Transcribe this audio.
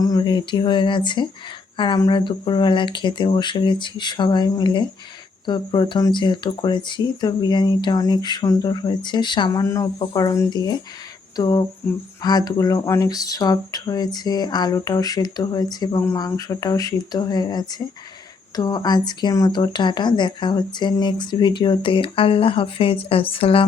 Ready হয়ে গেছে। আর আমরা দুপুরবেলা খেতে বসে গেছি সবাই মিলে। তো প্রথম যেহেতু করেছি, তো বিরিয়ানিটা অনেক সুন্দর হয়েছে সামান্য উপকরণ দিয়ে। তো ভাতগুলো অনেক সফট হয়েছে, আলুটাও সিদ্ধ হয়েছে এবং মাংসটাও সিদ্ধ হয়ে গেছে। তো আজকের মতো টাটা, দেখা হচ্ছে নেক্সট ভিডিওতে। আল্লাহ হাফেজ, আসসালাম।